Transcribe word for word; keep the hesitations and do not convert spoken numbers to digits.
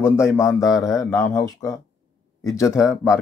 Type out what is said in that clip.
बंदा ईमानदार है, नाम है उसका, इज्जत है।